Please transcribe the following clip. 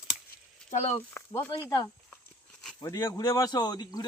চলো বসো সীতা। ওদিকে ঘুরে বসো, ওদিক ঘুরে।